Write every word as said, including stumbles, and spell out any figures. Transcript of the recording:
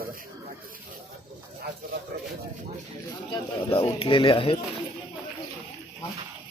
दादा उठलेले आहेत.